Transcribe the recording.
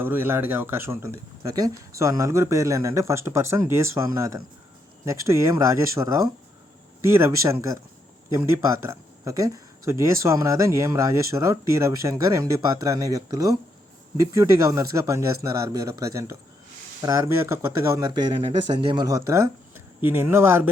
ఎవరు ఇలా అడిగే అవకాశం ఉంటుంది. ఓకే, సో ఆ నలుగురు పేర్లు ఏంటంటే first person J Swaminathan, next M Rajeswara Rao, T Ravishankar, MD Patra. Okay, so J Swaminathan, M Rajeswara Rao, T Ravishankar, MD Patra అనే వ్యక్తులు డిప్యూటీ గవర్నర్స్గా పనిచేస్తున్నారు ఆర్బీఐలో ప్రజెంట్. మరి ఆర్బీఐ యొక్క కొత్త గవర్నర్ పేరు ఏంటంటే సంజయ్ మల్హోత్రా. ఈయన ఎన్నో ఆర్బీఐ